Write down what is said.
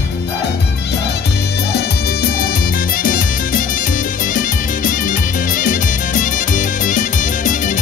(no speech)